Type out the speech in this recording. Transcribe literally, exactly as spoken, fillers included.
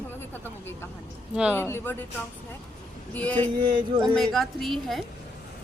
खत्म हो गई कहानी। हाँ। ये लिवर डिटॉक्स है। ये अच्छा, ये जो है ओमेगा थ्री है।